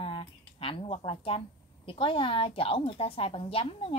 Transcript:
Hạnh hoặc là chanh. Thì có chỗ người ta xài bằng giấm đó nha.